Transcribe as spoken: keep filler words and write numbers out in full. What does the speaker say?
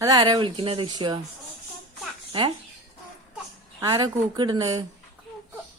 അതാരാ വിളിക്കുന്നത് ദൃശ്യോ? ഏ, ആരാ കൂക്കിടണത്?